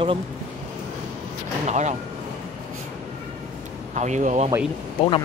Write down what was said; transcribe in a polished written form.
Lắm, không nổi đâu. Hầu như qua Mỹ 4-5.